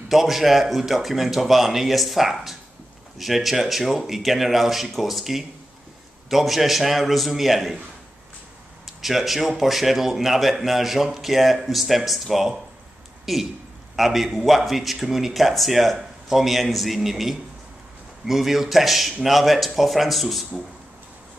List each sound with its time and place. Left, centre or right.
0.1 s a man's voice: centre
8.8 s a man's voice: centre